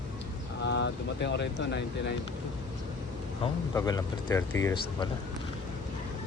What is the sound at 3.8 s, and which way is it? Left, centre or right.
Speech, centre.